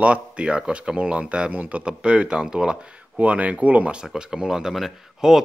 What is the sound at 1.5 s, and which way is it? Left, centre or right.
Speech, right.